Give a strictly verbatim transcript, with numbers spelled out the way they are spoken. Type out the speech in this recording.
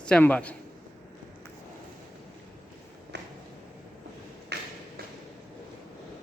Chamber.